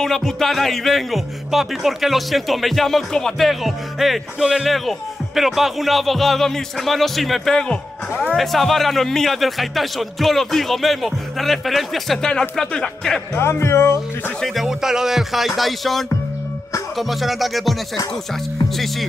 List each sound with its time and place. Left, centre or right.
0.0 s speech: centre
13.3 s speech: left
14.4 s speech: centre